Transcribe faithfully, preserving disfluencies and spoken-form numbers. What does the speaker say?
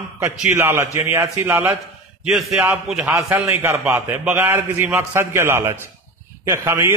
कच्ची लालच, यानी ऐसी लालच जिससे आप कुछ हासिल नहीं कर पाते, बगैर किसी मकसद के लालच कि खमीर।